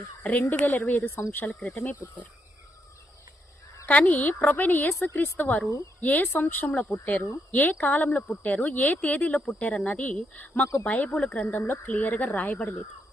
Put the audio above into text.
2025 సంవత్సరాల క్రితమే పుట్టారు. కానీ ప్రభువైన యేసుక్రీస్తు వారు ఏ సంవత్సరంలో పుట్టారు, ఏ కాలంలో పుట్టారు, ఏ తేదీలో పుట్టారు అన్నది మాకు బైబుల్ గ్రంథంలో క్లియర్గా రాయబడలేదు.